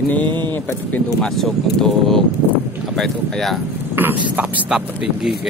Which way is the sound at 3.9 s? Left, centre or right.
Right.